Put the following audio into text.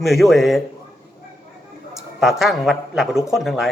มืออยู่ไอ้ ปากทางวัดลาดปลาดุกคนทั้งหลาย